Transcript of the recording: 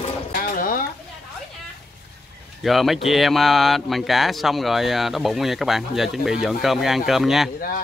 Sao nữa? Rồi mấy chị em mang cá xong rồi đói bụng rồi nha các bạn. Giờ chuẩn bị dọn cơm ra ăn cơm nha.